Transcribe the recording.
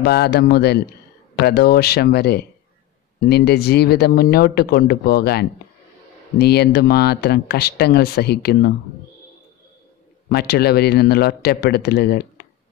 പ്രഭാതം മുതൽ പ്രദോഷം വരെ നിന്റെ ജീവിതം മുന്നോട്ട് കൊണ്ടുപോകാൻ നീ എന്തുമാത്രം കഷ്ടങ്ങൾ സഹിക്കുന്നു. മറ്റുള്ളവരിൽ നിന്നുള്ള ഒറ്റപ്പെടുത്തലുകൾ,